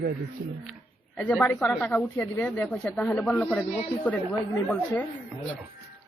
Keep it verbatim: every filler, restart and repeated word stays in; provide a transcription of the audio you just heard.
এই যে বাড়ি করা টাকা উঠিয়ে দিবে, দেখো তাহলে বন্ধ করে দিব, কি করে দিব, এগুলি বলছে।